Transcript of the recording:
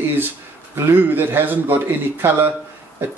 Is glue that hasn't got any color.